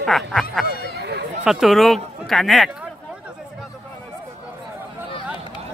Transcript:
Faturou o caneco.